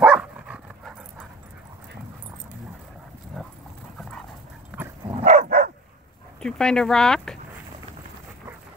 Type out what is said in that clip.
Did you find a rock?